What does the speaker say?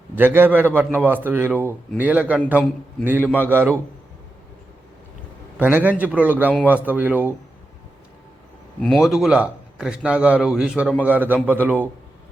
జగ్గయ్యపేట పట్టణ వాస్తవ్యులు నీలకంఠం నీలిమ గారు, పెనుగంచిప్రోలు గ్రామ వాస్తవ్యులు మోదుగుల కృష్ణ గారు, ఈశ్వరమ్మ గారి దంపతులు.